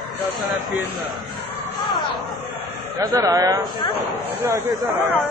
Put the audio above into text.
要在那边呢，要再来啊！我这还可以再来啊。